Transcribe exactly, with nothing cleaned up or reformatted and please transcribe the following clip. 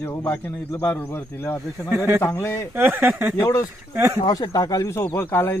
हो बाकी नाही इथलं बारूळ भरतील अपेक्षा नाही चांगलं आहे. एवढं औषध टाकायला बी सोपं काला.